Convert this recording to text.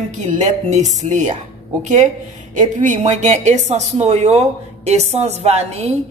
Ki lèt Nestlé a. Ok? Epi mwen gen esans noyo, esans vaniy.